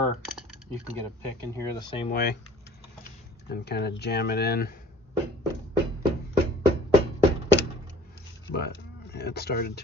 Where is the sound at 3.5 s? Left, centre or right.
Left.